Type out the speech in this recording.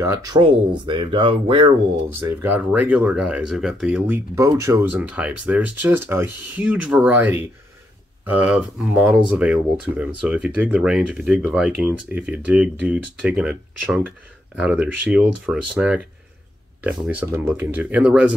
Got trolls, they've got werewolves, they've got regular guys, they've got the elite Bowchosen types. There's just a huge variety of models available to them. So if you dig the range, if you dig the Vikings, if you dig dudes taking a chunk out of their shields for a snack, definitely something to look into. And the resin.